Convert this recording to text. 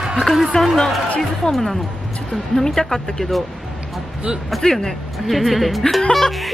あかねさんのチーズフォームなの。ちょっと飲みたかったけど。熱いよね。気をつけて。